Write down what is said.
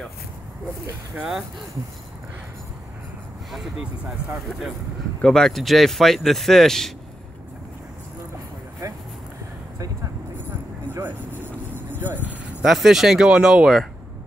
Huh? That's a decent sized tarpon too. Go back to Jay fighting the fish. A little bit for you, okay? Take your time. Take your time. Enjoy it. Enjoy it. That fish ain't going nowhere.